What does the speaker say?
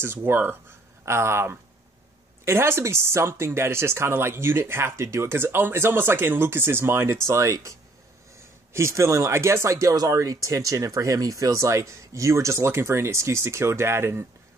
Were. It has to be something that is just kind of like you didn't have to do it, because it's almost like in Lucas's mind, it's like he's feeling like, I guess like there was already tension, and for him, he feels like you were just looking for an excuse to kill Dad, and